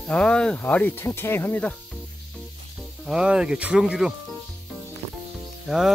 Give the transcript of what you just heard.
아, 알이 탱탱합니다. 아, 이게 주렁주렁. 야.